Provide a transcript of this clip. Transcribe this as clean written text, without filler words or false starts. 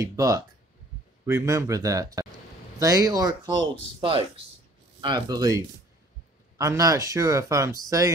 Buck. Remember that. They are called spikes, I believe. I'm not sure if I'm saying